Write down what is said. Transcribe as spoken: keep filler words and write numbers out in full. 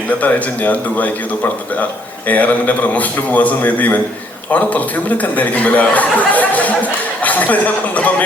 പിന്നത്തെ ആഴ്ച ഞാൻ ദുബായിക്ക് ഏതോ പടത്തിന്റെ ആ എ ആർ എമ്മിന്റെ പ്രൊമോഷന് പോകാൻ സമയത്ത് ഇവൻ അവിടെ പെർഫ്യൂമിനൊക്കെ എന്തായിരിക്കും വില? അങ്ങനെ ഞാൻ വന്നപ്പോ.